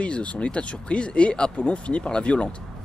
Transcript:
Son état de surprise, et Apollon finit par la violenter.